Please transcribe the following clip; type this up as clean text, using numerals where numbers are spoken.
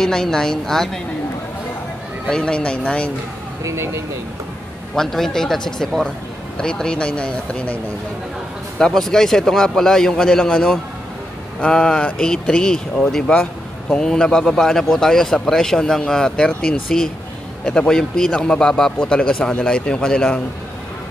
399 at 3999. 3999. 128 at 64. 3399 at 3999. Tapos guys, ito nga pala yung kanilang ano, A3, o di ba? Kung nabababa na po tayo sa presyo ng 13C, ito po yung pinakamababa po talaga sa kanila. Ito yung kanilang